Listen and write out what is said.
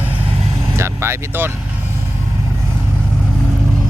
จัดไปพี่ต้น